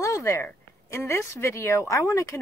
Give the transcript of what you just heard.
Hello there! In this video, I want to